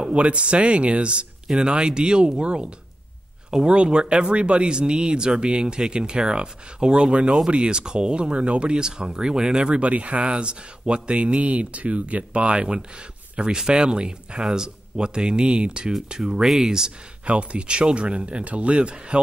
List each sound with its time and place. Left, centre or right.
0.1 s speech: right; by 16.9 s centre
17.2 s speech: right